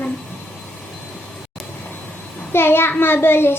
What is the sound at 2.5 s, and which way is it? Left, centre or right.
A child's voice, left.